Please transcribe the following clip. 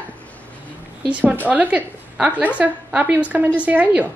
He's what? Oh, look at Alexa. Aubrey was coming to say hi to you.